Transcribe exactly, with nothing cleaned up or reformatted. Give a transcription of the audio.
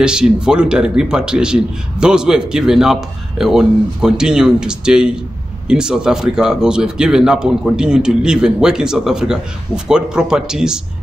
Voluntary repatriation, those who have given up uh, on continuing to stay in South Africa, those who have given up on continuing to live and work in South Africa, who've got properties.